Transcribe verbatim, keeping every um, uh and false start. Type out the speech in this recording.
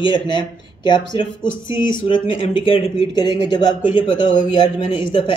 ये रखना है कि आप सिर्फ उसी सूरत में M D cat repeat करेंगे जब आपको ये पता होगा कि यार मैंने इस दफ़ा।